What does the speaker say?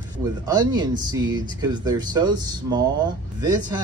With onion seeds, because they're so small, this